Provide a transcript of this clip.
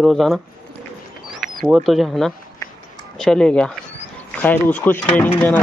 रोज़ाना, वो तो जो है ना चले गया। खैर उसको ट्रेनिंग देना।